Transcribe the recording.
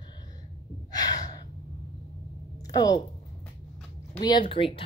Oh, we have great